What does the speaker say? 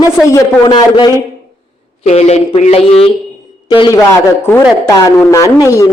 செய்ய போனார்கள்? கேளென் பிள்ளையே, தெளிவாக கூறத்தான் உன் அன்னையின்.